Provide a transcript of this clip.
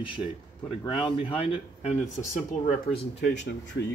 Shape. Put a ground behind it, and it's a simple representation of a tree.